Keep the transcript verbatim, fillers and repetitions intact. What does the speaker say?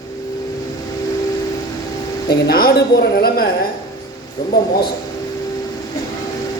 எங்கள் நாடு போகிற நிலைமை ரொம்ப மோசம்.